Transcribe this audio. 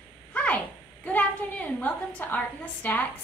Hi, good afternoon. Welcome to Art in the Stacks.